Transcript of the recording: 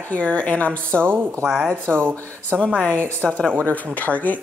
Here, and I'm so glad. So some of my stuff that I ordered from Target